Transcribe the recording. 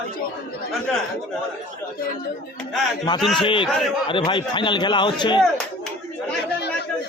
মাতিন শেখ। আরে ভাই, ফাইনাল খেলা হচ্ছে।